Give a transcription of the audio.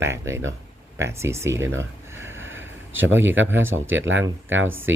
ตกเลยเนาะ844 เลยเนาะ เฉพาะกิจครับ527 ล่าง